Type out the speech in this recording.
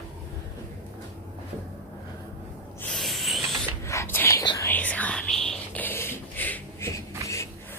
Tiger is coming.